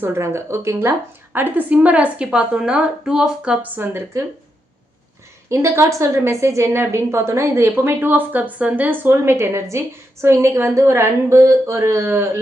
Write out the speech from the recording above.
சொல்கிறாங்க. ஓகேங்களா? அடுத்து சிம்ம ராசிக்கு பார்த்தோம்னா 2 ஆஃப் கப்ஸ் வந்திருக்கு. இந்த கார்டு சொல்கிற மெசேஜ் என்ன அப்படின்னு பார்த்தோன்னா, இது எப்போவுமே 2 ஆஃப் கப்ஸ் வந்து soulmate energy. So இன்றைக்கி வந்து ஒரு அன்பு, ஒரு